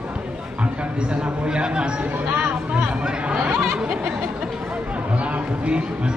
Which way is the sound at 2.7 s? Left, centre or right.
Right.